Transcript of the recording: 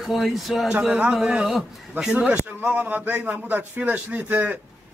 בסוכה של מורן רבינו עמוד התפילה שליטה.